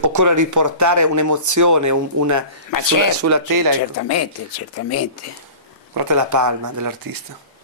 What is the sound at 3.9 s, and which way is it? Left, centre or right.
Speech, left.